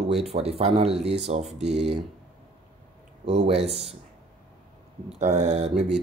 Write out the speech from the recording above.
Wait for the final release of the OS, maybe.